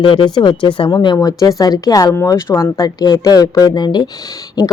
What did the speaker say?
బయలుదేరేసి వచ్చేసాము. మేము వచ్చేసరికి ఆల్మోస్ట్ 1:30 అయితే అయిపోయిందండి. ఇంకా.